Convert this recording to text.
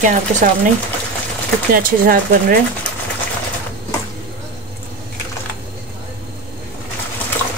आपके सामने कितने अच्छे झाग बन रहे हैं।